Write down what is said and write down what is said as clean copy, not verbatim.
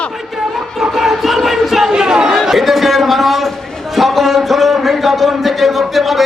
এদেশের মানুষ সকল জুলুম নির্যাতন থেকে মুক্তি পাবে।